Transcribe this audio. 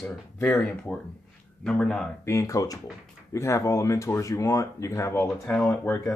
Very important. Number 9, being coachable. You can have all the mentors you want. You can have all the talent, work